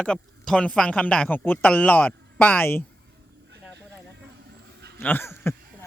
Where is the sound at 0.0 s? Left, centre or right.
Centre.